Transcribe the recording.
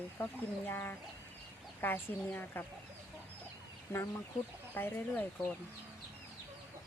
ก็กินยากาซิเนียกับ น้ำมังคุดไปเรื่อยๆก่อน